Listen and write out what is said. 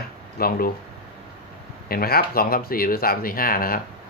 ลองดู เห็นไหมครับ2 3 4หรือ3 4 5นะครับ